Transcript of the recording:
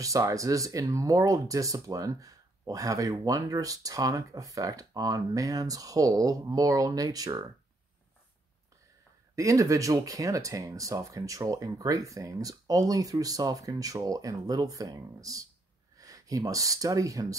Exercises in moral discipline will have a wondrous tonic effect on man's whole moral nature. The individual can attain self-control in great things only through self-control in little things. He must study himself.